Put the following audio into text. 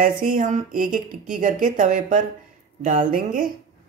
ऐसे ही हम एक एक टिक्की करके तवे पर डाल देंगे।